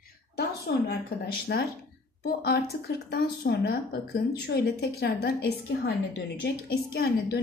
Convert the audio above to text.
Daha sonra arkadaşlar bu artı 40'tan sonra bakın şöyle tekrardan eski haline dönecek. Eski haline